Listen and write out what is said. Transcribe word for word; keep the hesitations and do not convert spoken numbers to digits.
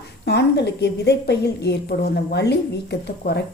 ஆண்களுக்கு விதைப்பையில் ஏற்படும் அந்த வலி வீக்கத்தை குறைக்கும்.